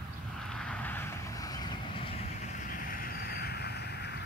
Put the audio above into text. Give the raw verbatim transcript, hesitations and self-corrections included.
(no speech)